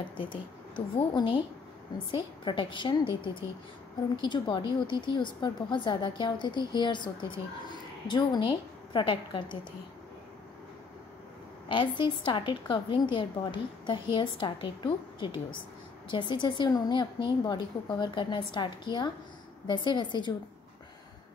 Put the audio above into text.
रखते थे, तो वो उन्हें उनसे प्रोटेक्शन देते थे। और उनकी जो बॉडी होती थी उस पर बहुत ज़्यादा क्या होते थे, हेयर्स होते थे जो उन्हें प्रोटेक्ट करते थे। As they started covering their body, the hair started to reduce. जैसे जैसे उन्होंने अपनी बॉडी को कवर करना स्टार्ट किया, वैसे वैसे जो